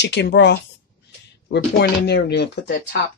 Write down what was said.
Chicken broth we're pouring in there. We're going to put that top